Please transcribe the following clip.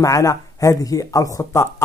معنا هذه الخطة.